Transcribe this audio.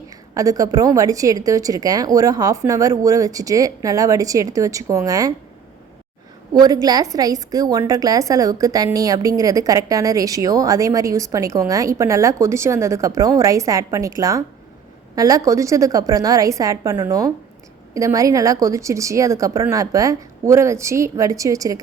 அதுக்கப்புறம் வடித்து எடுத்து வச்சுருக்கேன். ஒரு half an hour ஊற வச்சுட்டு நல்லா வடித்து எடுத்து வச்சுக்கோங்க. ஒரு கிளாஸ் ரைஸ்க்கு 1.5 கிளாஸ் அளவுக்கு தண்ணி அப்படிங்கிறது கரெக்டான ரேஷியோ. அதே மாதிரி யூஸ் பண்ணிக்கோங்க. இப்போ நல்லா கொதித்து வந்ததுக்கப்புறம் ரைஸ் ஆட் பண்ணிக்கலாம். நல்லா கொதித்ததுக்கப்புறம் தான் ரைஸ் ஆட் பண்ணணும். இதை மாதிரி நல்லா கொதிச்சிருச்சு. அதுக்கப்புறம் நான் இப்போ ஊற வச்சு வடித்து வச்சுருக்க.